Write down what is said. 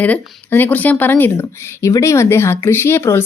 അതായത് അതിനെക്കുറിച്ച് ഞാൻ പറഞ്ഞിരുന്നു. ഇവിടെയും അദ്ദേഹം ആ കൃഷിയെ